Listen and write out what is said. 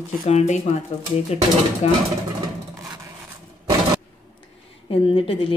മുറിച്ചിക്കാണ്ട് ഈ പാത്രത്തിലേക്ക് ഇട്ട് കൊടുക്കാം. എന്നിട്ട് ഇതിലേക്ക്.